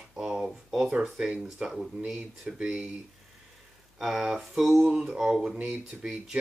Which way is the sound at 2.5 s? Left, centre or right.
Right.